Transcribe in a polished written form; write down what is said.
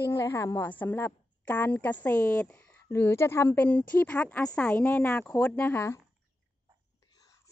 ริงเลยค่ะ เหมาะสำหรับการเกษตร หรือจะทำเป็นที่พักอาศัยในอนาคตนะคะ